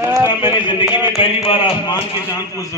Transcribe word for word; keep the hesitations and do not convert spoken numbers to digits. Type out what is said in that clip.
मैंने जिंदगी में पहली बार आसमान के चांद को।